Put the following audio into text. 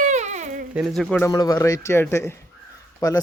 തേനീച്ചക്കൂട് നമ്മൾ വെറൈറ്റി ആയിട്ട് പല.